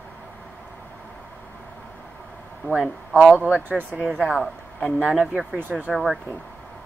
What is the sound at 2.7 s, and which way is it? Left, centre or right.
A man's voice, centre.